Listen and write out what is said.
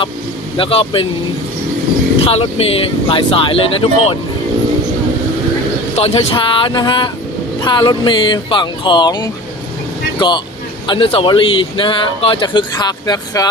แล้วก็เป็น ท่ารถเมล์หลายสายเลยนะทุกคน ตอนเช้าๆนะฮะท่ารถเมล์ฝั่งของ เกาะอนุสาวรีย์นะฮะก็จะคึกคักนะครับ